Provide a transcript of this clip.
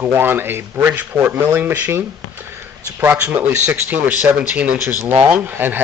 Go on a Bridgeport milling machine. It's approximately 16 or 17 inches long and